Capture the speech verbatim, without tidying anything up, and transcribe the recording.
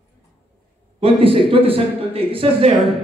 twenty-six, twenty-seven, twenty-eight. It says there,